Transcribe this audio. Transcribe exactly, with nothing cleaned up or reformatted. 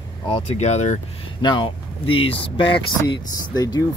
all together. Now, these back seats, they do